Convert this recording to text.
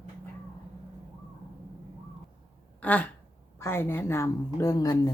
อ่ะไพ่แนะนำเรื่องเงิน